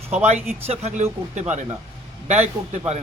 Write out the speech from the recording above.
সবাই ইচ্ছা থাকলেও করতে পারে না, ব্যয় করতে পারে।